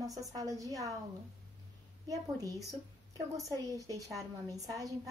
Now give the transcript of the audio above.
Nossa sala de aula. E é por isso que eu gostaria de deixar uma mensagem.